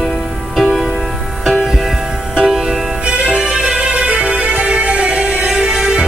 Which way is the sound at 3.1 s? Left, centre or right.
Centre.